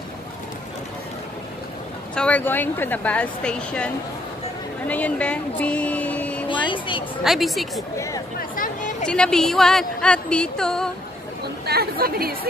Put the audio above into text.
So we're going to the bus station. Ano yun, be? B1? B6. Ay, B6. Sina B1 at B2. Punta sa B6.